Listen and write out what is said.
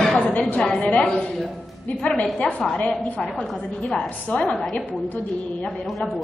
Qualcosa del genere, vi permette di fare qualcosa di diverso e magari appunto di avere un lavoro.